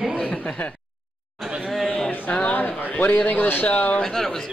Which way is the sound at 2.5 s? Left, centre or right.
Left.